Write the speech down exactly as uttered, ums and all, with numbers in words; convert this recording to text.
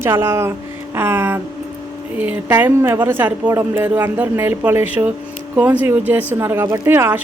చాలా టైం ఎవరు సరిపోవడం లేదు. అందరూ nail polish, cones use చేస్తున్నారు కాబట్టి ఆ.